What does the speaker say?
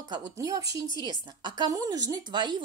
Вот мне вообще интересно, а кому нужны твои